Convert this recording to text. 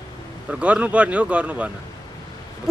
तर गर्नुपर्ने हो, गर्नु भएन।